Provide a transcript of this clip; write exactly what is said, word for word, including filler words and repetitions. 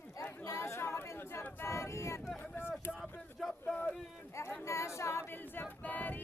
إحنا شعب الجبارين. إحنا شعب الجبارين. إحنا شعب الجبارين.